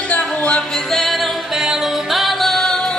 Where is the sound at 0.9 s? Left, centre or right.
Centre.